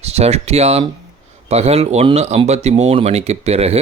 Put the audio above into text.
ஷஷ்டியாம் பகல் 1:53 மணிக்கு பிறகு.